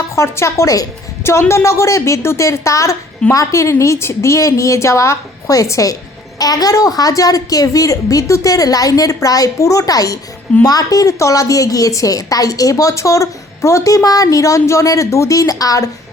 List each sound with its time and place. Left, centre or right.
0.2 s a woman's voice: left
1.2 s a woman's voice: left
6.4 s a woman's voice: left